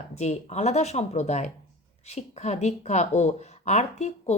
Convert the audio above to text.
যে আলাদা সম্প্রদায় শিক্ষা দীক্ষা ও আর্থিক।